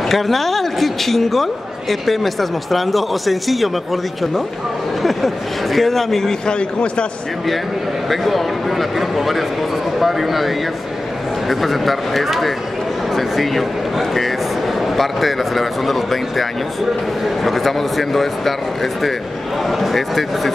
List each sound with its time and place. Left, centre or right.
0.1 s speech: centre
6.4 s a man's voice: left
8.1 s speech: centre